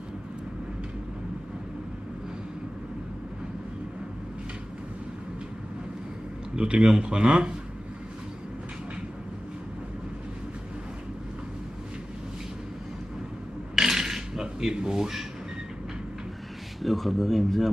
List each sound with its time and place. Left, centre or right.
6.5 s speech: right
13.7 s dishes: centre
16.8 s speech: centre